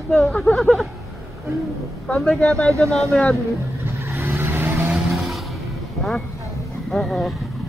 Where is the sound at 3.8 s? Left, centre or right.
Right.